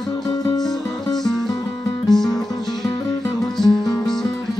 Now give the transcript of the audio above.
(no speech)